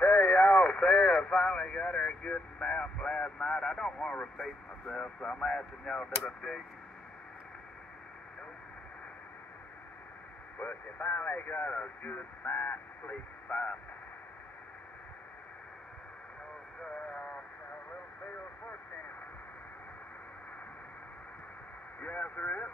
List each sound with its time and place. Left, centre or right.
0.1 s a sound: centre
0.7 s radio: centre
4.4 s speech: centre
10.6 s speech: left
16.8 s speech: centre
22.0 s speech: left